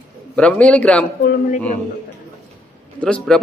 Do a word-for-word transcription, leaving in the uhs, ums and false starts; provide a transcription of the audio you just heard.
Berapa miligram? sepuluh miligram. Hmm. Terus berapa?